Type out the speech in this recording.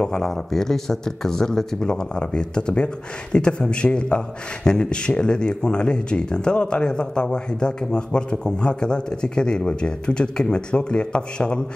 اللغة العربية، ليست تلك الزر التي باللغة العربية. التطبيق لتفهم شيء الآخر، يعني الشيء الذي يكون عليه جيدا. تضغط عليه ضغطة واحدة كما أخبرتكم، هكذا تأتيك هذه الواجهة. توجد كلمة lock لإيقاف شغل.